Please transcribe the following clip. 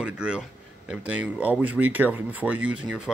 The drill. Everything. Always read carefully before using your